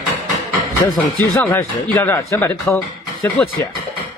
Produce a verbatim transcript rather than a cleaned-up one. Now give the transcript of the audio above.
先从金上开始，一点点，先把这坑先做浅。